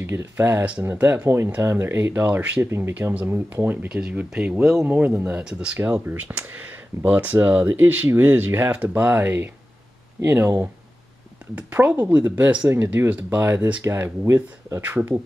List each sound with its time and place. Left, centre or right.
0.0 s speech: right
2.6 s speech: right
4.0 s speech: centre
11.5 s speech: right
14.8 s speech: right